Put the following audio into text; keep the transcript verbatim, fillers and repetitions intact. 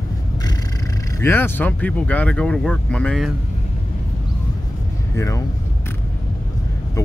Yeah, some people gotta go to work, my man. You know, the